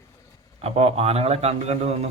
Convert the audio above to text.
അപ്പോൾ ആനകളെ കണ്ട് കണ്ട് നിന്ന്.